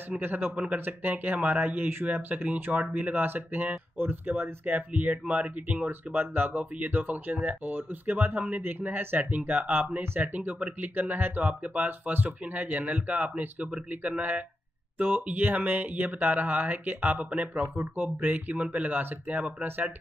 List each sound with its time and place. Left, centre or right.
0.1 s speech: right
5.9 s speech: right